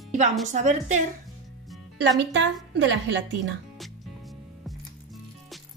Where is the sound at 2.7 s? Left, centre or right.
Right.